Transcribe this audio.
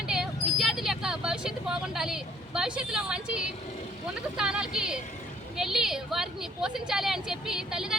అంటే విద్యార్థుల యొక్క భవిష్యత్తు బాగుండాలి, భవిష్యత్తులో మంచి ఉన్నత స్థానాలకి వెళ్ళి వారిని పోషించాలి అని చెప్పి తల్లిదండ్రులు.